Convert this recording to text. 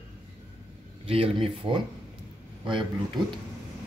Realme phone via Bluetooth.